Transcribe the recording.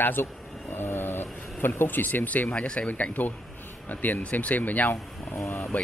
Đa dụng, phân khúc chỉ xem hai chiếc xe bên cạnh thôi, tiền xem với nhau.